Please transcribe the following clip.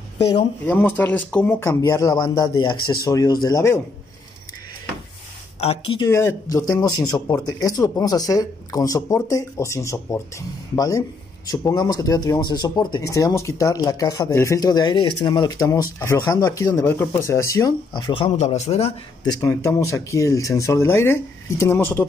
Pero quería mostrarles cómo cambiar la banda de accesorios del Aveo. Aquí yo ya lo tengo sin soporte. Esto lo podemos hacer con soporte o sin soporte, ¿vale? Supongamos que todavía tuviéramos el soporte. Necesitaríamos quitar la caja del filtro de aire. Este nada más lo quitamos aflojando aquí donde va el cuerpo de aceleración. Aflojamos la abrazadera, desconectamos aquí el sensor del aire y tenemos otro